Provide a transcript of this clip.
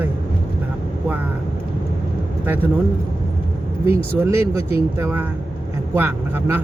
นะครับกว้าง แต่ถนน วิ่งสวนเล่นก็จริงแต่ว่าแห่งกว้างนะครับนะ